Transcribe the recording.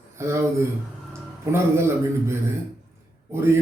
அதாவது புணர்தல் அப்படின்னு பேர். ஒரு.